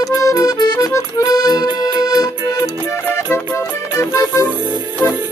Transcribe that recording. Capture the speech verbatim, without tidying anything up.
(no speech)